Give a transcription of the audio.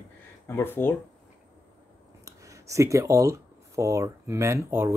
Number 4, CK All for Men or.